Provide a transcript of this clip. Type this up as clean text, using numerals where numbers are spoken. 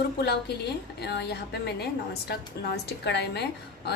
पुलाव के लिए यहाँ पे मैंने नॉन स्टिक कढ़ाई में।